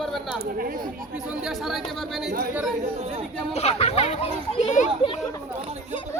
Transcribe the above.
পারবেন না, পিছন দিয়ে সারাইতে পারবেন, এই দিক দিয়ে যেদিক দিয়ে মন চায়।